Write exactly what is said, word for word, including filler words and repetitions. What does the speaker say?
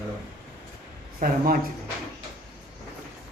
Sara Machina.